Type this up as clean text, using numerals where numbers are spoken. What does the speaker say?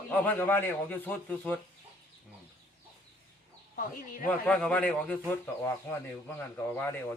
อ๋อเพิ่นก็ว่าเลขออกอยู่สุดอยู่สุด ออกอีหลี งวดก่อนก็ว่าเลขออกอยู่สุดก็ออกงวดนี้ว่างั้นก็ว่าเลขออก